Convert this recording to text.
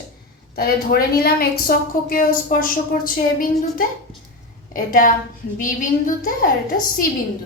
তাহলে ধরে নিলাম এক্স অক্ষকেও স্পর্শ করছে এ বিন্দুতে, এটা বি বিন্দুতে আর এটা সি বিন্দু।